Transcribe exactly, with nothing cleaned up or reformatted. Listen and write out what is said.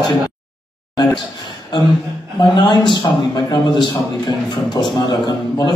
Um, my nain's family, my grandmother's family came from Porthmadog, and one of